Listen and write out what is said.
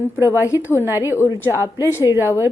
प्रवाहित होणारी ऊर्जा आपल्या शरीरावर.